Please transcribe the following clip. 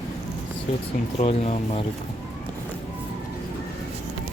Це Центральна Америка.